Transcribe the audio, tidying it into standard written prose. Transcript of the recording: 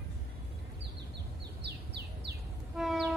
(no speech)